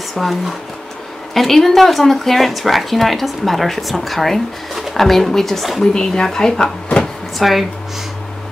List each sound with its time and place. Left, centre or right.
0.1 s speech: centre
5.9 s speech: centre
7.3 s speech: centre